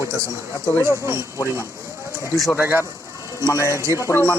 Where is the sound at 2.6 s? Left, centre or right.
Right.